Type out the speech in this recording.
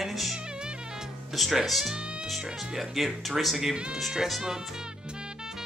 Distressed. Distressed. Yeah, Teresa gave it the distressed look.